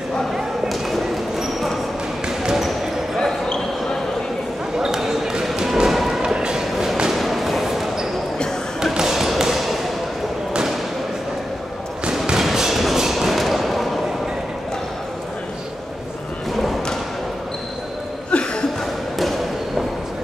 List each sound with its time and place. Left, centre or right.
0.7 s a sound: centre
2.2 s basketball bounce: centre
3.2 s basketball bounce: centre
4.7 s basketball bounce: centre
6.3 s a sound: centre
6.6 s a sound: centre
8.9 s basketball bounce: centre
12.4 s thump: centre
18.3 s chuckle: centre